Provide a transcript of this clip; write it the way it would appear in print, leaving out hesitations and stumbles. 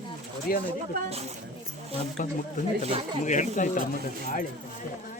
ಹಬ್ಬ ಮಗ ಬಂದೈತಲ್ಲ ಮಗ, ಎರಡು ಐತಲ್ಲ ಮಗ.